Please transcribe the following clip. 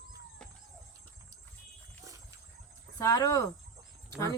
Sir.